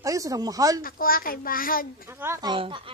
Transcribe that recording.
Ayun silang mahal. Ako kay bahag. Ako kay.